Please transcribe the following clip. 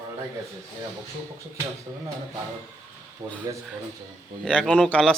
এখনও কালার।